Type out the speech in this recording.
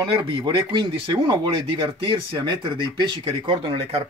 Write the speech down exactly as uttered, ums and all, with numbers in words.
Erbivori e quindi se uno vuole divertirsi a mettere dei pesci che ricordano le carpe